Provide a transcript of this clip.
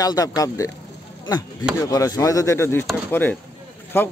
Altaf cup দে না, video করার সময় যদি এটা ডিস্টার্ব করে সব।